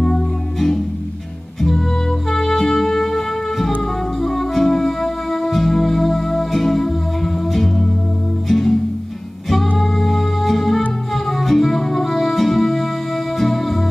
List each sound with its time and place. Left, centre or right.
0.0 s music: centre
2.2 s music: centre
9.8 s music: centre